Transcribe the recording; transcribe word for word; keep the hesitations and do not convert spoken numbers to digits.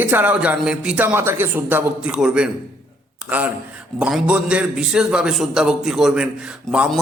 এছাড়াও জানবেন, পিতামাতাকে শ্রদ্ধাভক্তি করবেন আর ব্রাহ্মণদের বিশেষভাবে শ্রদ্ধাভক্তি করবেন। ব্রাহ্মণ।